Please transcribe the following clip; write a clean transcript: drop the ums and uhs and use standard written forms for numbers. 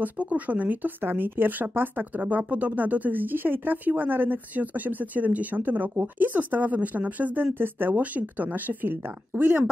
Z pokruszonymi tostami. Pierwsza pasta, która była podobna do tych z dzisiaj, trafiła na rynek w 1870 roku i została wymyślona przez dentystę Washingtona Sheffielda. William